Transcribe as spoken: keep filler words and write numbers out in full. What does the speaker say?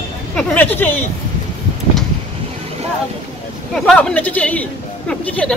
Me kike yi? Ba abin da kike yi. Kike da.